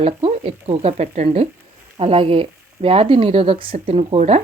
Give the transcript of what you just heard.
వాళ్ళకు ఎక్కువగా పెట్టండి. అలాగే వ్యాధి నిరోధక శక్తిని కూడా.